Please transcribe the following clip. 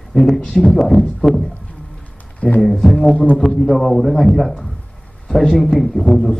歴史秘話ヒストリア、戦国の扉は俺が開く、最新研究北条。